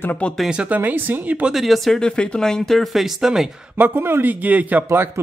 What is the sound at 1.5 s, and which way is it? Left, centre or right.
Speech, centre.